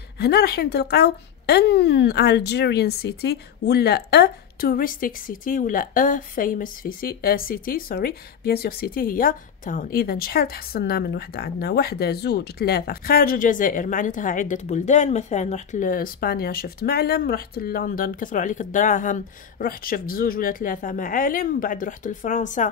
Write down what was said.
هنا راح تلقاو an Algerian city ولا a touristic city ولا a famous city، sorry، bien sûr city هي town. إذا شحال تحصلنا من وحده؟ عندنا وحده، زوج، ثلاثة. خارج الجزائر معناتها عده بلدان، مثلا رحت لاسبانيا شفت معلم، رحت لندن كثروا عليك الدراهم رحت شفت زوج ولا ثلاثة معالم، بعد رحت لفرنسا.